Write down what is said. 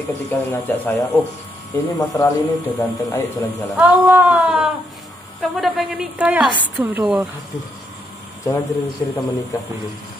Ketika ngajak saya, oh ini Mas Rali ini udah ganteng, ayo jalan-jalan. Allah, kamu udah pengen nikah ya? Astagfirullah. Aduh, jangan cerita-cerita menikah dulu.